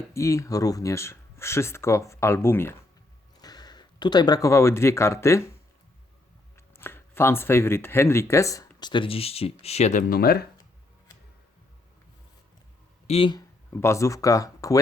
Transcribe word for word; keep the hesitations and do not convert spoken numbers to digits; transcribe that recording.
I również wszystko w albumie. Tutaj brakowały dwie karty. Fans Favorite Henriquez, czterdzieści siedem numer. I bazówka.